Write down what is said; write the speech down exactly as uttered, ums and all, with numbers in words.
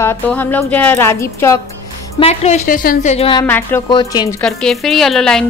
तो हम लोग जो है राजीव चौक मेट्रो स्टेशन से जो है मेट्रो को चेंज करके फिर येलो लाइन।